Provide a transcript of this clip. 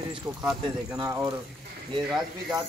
इसको खाते देखना और ये राज भी जाते।